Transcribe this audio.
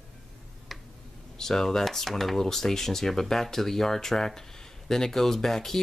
So that's one of the little stations here. But back to the yard track. Then it goes back here.